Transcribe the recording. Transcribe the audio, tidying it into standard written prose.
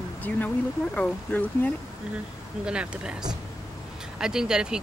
Do you know what he looked like? Oh, you're looking at it? Mm-hmm. I'm gonna have to pass. I think that if he